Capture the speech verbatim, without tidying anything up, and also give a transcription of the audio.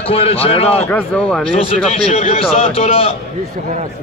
Kako je rečeno, što se tiče organizatora.